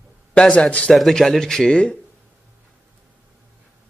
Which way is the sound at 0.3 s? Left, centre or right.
Left.